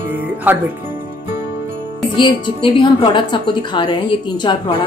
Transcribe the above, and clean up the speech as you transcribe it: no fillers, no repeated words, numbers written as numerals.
Heart beat के लिए। ये जितने भी हम प्रोडक्ट्स आपको दिखा रहे हैं, ये 3-4 प्रोडक्ट्स।